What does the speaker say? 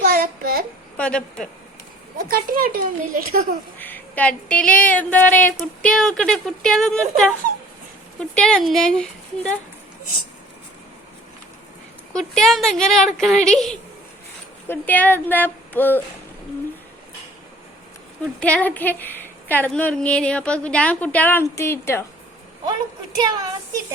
പുതപ്പ്. പുതപ്പ്. കട്ടിലോട്ട് തന്നില്ല കേട്ടോ. കട്ടില് എന്താ പറയാ, കുട്ടികൾക്കിട്ട് കുട്ടികളൊന്നും ഇട്ടാ കുട്ടികളെന്താ എന്താ കുട്ടികളെന്താ ഇങ്ങനെ കിടക്കണടി? കുട്ടികളെന്താ കുട്ടികളൊക്കെ കടന്നുറങ്ങിയേനി. അപ്പൊ ഞാൻ കുട്ടികളെ അണത്തിട്ടോ. ഓള് കുട്ടിയെ വളർത്തിട്ടോ.